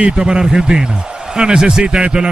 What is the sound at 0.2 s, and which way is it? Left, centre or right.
A man's voice, right.